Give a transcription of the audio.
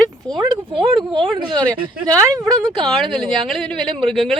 Phone എടുക്കും, phone എടുക്കും, phone എടുക്കും പറയാം. ഞാൻ ഇവിടെ ഒന്നും കാണുന്നില്ല. ഞങ്ങൾ ഇതിന് വല്ല മൃഗങ്ങൾ.